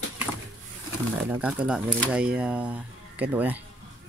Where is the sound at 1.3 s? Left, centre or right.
Centre.